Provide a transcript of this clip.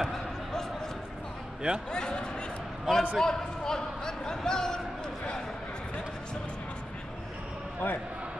Yeah? On it, okay.